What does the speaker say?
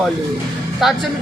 বলে। তার জন্য।